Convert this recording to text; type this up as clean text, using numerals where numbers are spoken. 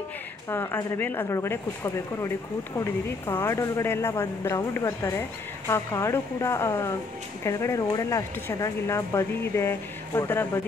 ಅದರ ಮೇಲೆ ಅದರೊಳಗಡೆ ಕೂತ್ಕೋಬೇಕು. ನೋಡಿ, ಕೂತ್ಕೊಂಡಿದ್ದೀವಿ. ಕಾಡೊಳಗಡೆ ಎಲ್ಲ ಒಂದು ರೌಂಡ್ ಬರ್ತಾರೆ. ಆ ಕಾಡು ಕೂಡ ಕೆಳಗಡೆ ರೋಡೆಲ್ಲ ಅಷ್ಟು ಚೆನ್ನಾಗಿಲ್ಲ, ಬದಿ ಇದೆ ಒಂಥರ ಬದಿ.